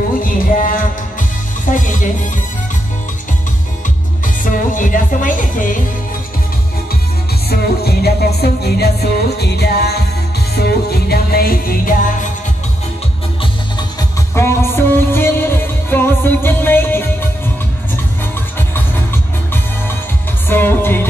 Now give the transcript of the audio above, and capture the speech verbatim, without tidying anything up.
Gì ra? Sao gì chị? Số gì ra số mấy vậy chị? Số gì ra con số gì ra số gì ra số gì ra mấy gì ra? Con số chín, con số chín mấy gì? Số gì?